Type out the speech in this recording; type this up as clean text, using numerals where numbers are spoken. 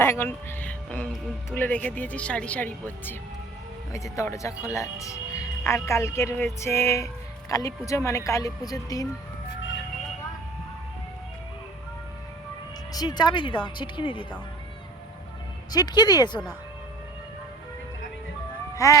এখন তুলে রেখে দিয়েছি, শাড়ি শাড়ি পরছি। ওই যে দরজা খোলা আছে। আর কালকে রয়েছে কালী পুজো, মানে কালী পুজোর দিন। চাবি দি দাও, ছিটকিনি দিয়ে দাও, ছিটকি দিয়েছো না? হ্যাঁ।